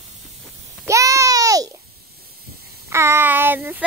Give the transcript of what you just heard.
Yay! I'm